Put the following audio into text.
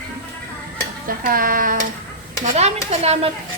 At saka maraming salamat.